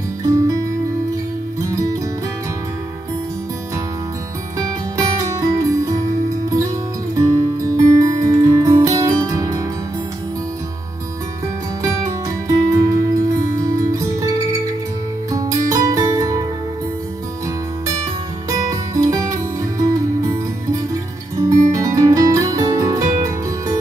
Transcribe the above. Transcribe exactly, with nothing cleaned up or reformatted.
(no speech)